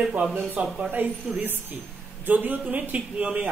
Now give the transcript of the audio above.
Problem solve করাটা একটু risky, যদিও তুমি ঠিক নিয়মে।